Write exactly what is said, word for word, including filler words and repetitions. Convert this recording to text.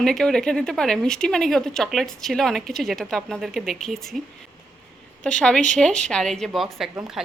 কেউ রেখে দিতে পারে? মিষ্টি মানে কি, ওতে চকলেটস ছিল অনেক কিছু, যেটা তো আপনাদেরকে দেখিয়েছি। তো সবই শেষ। আর এই যে বক্স একদম খালি।